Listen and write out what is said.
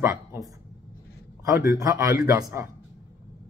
Of how our leaders are.